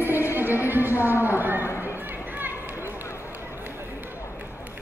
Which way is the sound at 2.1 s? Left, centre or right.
Right.